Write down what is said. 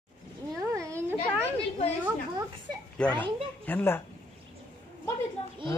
New uniform, new books. ఎలా?